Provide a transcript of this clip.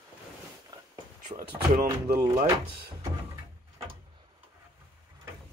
Try to turn on the light.